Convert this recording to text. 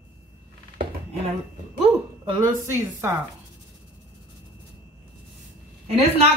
And a little seasoned salt. And it's not